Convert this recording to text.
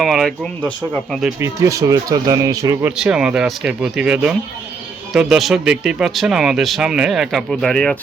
আলাইকুম দর্শক, আপনাদের প্রীতি ও শুভেচ্ছা জানিয়ে শুরু করছি আমাদের আজকের প্রতিবেদন। তো দর্শক, দেখতেই পাচ্ছেন আমাদের সামনে এক আপু দাঁড়িয়ে আছে।